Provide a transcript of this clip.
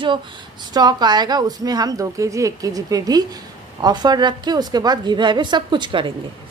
जो स्टॉक आएगा उसमें हम 2 केजी 1 केजी पे भी ऑफर रख के उसके बाद गिव अवे सब कुछ करेंगे।